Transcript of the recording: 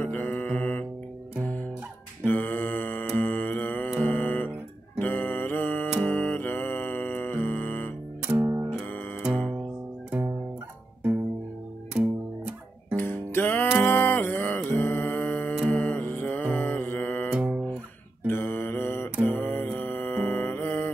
Da da da da da da da.